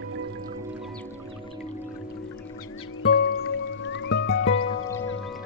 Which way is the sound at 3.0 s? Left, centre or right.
Left.